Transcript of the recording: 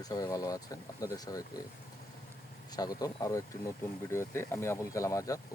সবাই ভালো আছেন। আপনাদের সবাইকে স্বাগতম আরও একটি নতুন ভিডিওতে। আমি আবুল কালাম আজাদ।